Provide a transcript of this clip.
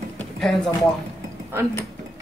Depends on what. On.